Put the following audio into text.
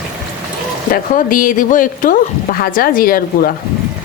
দেখো দিয়ে দিব একটু ভাজা জিরার গুঁড়া।